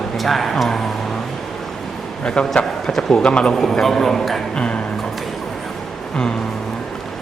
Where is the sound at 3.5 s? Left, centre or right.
Centre.